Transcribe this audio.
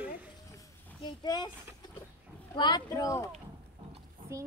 Aquí hay 3, 4, 5.